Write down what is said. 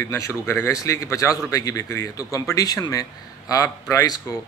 खरीदना शुरू करेगा, इसलिए कि 50 रुपए की बिक्री है। तो कंपटीशन में आप प्राइस को।